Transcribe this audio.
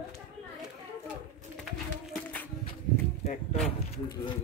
একটা।